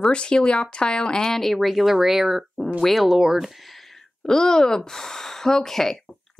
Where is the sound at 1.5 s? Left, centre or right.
Centre.